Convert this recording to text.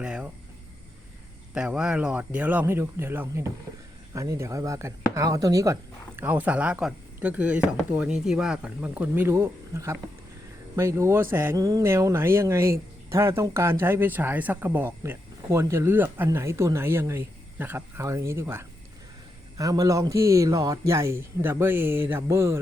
แล้ว แต่ว่าหลอดเดี๋ยวลองให้ดู เดี๋ยวลองให้ดู อันนี้เดี๋ยวค่อยว่ากัน เอาตรงนี้ก่อน เอาสาระก่อน ก็คือไอ้สองตัวนี้ที่ว่าก่อน บางคนไม่รู้นะครับ ไม่รู้ว่าแสงแนวไหนยังไง ถ้าต้องการใช้ไฟฉายสักกระบอกเนี่ย ควรจะเลือกอันไหนตัวไหนยังไงนะครับ เอาอย่างนี้ดีกว่า เอามาลองที่หลอดใหญ่ Double A Double.